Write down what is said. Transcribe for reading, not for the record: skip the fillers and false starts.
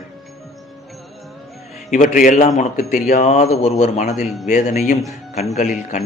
இவற்றையெல்லாம் உனக்கு தெரியாத ஒருவர் மனதில் வேதனையும் கண்களில்.